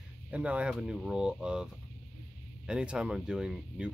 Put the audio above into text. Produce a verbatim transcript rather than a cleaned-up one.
And now I have a new rule of anytime I'm doing new